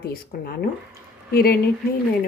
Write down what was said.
తీసుకున్నాను. ఈ రెండింటిని నేను